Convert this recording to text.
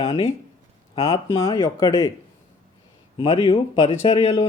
కానీ ఆత్మ యొక్కడే. మరియు పరిచర్యలో.